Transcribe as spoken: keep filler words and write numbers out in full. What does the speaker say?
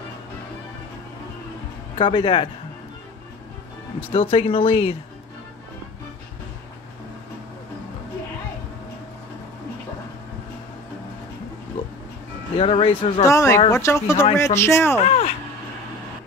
Copy that. I'm still taking the lead. The other racers are far Dominic, watch out for the red behind from shell. Ah!